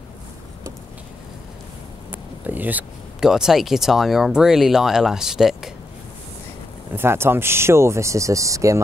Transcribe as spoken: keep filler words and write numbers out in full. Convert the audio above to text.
But you just got to take your time. You're on really light elastic. In fact, I'm sure this is a skimmer.